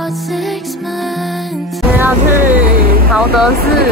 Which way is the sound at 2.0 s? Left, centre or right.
Centre.